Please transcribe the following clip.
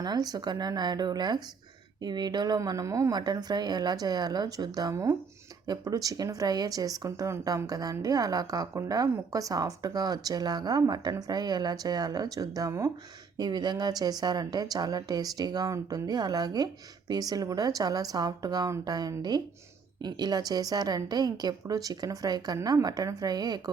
Channel Sukanya Naidu vlogs. ఈ వీడియోలో మనము మటన్ ఫ్రై ఎలా చేయాలో చూద్దాము. ఎప్పుడు చికెన్ ఫ్రైయే చేసుకుంటూ ఉంటాం కదండి, అలా కాకుండా ముక్క సాఫ్ట్గా వచ్చేలాగా మటన్ ఫ్రై ఎలా చేయాలో చూద్దాము. ఈ విధంగా చేశారంటే చాలా టేస్టీగా ఉంటుంది, అలాగే పీసులు కూడా చాలా సాఫ్ట్గా ఉంటాయండి. ఇలా చేశారంటే ఇంకెప్పుడు చికెన్ ఫ్రై కన్నా మటన్ ఫ్రై ఎక్కువ.